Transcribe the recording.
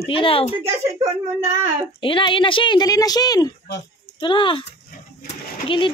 Sige daw. Bigas, ikon mo na. Ayun na, Shin. Dali na, Shin. Ito na. Gilid.